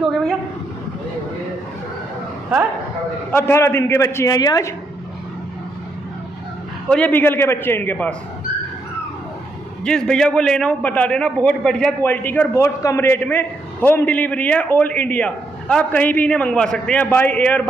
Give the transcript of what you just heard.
हो गए भैया? हाँ, 18 दिन के बच्चे हैं ये आज। और ये बीगल के बच्चे हैं इनके पास। जिस भैया को लेना हो बता देना, बहुत बढ़िया क्वालिटी के और बहुत कम रेट में होम डिलीवरी है ऑल इंडिया। आप कहीं भी इन्हें मंगवा सकते हैं बाय एयर।